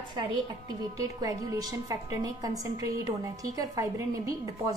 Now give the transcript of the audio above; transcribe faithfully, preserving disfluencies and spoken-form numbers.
सारे activated coagulation factor ने concentrate होना है, ठीक है, और फाइब्रिन ने भी डिपॉजिट।